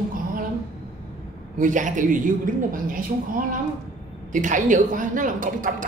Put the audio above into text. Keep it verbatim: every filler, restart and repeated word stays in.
Khó lắm. Người già thì dư đứng lên bạn nhảy xuống khó lắm. Thì thảy nhử coi nó làm cộng cộng.